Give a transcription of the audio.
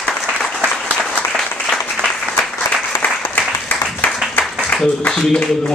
So should we get a little bit more?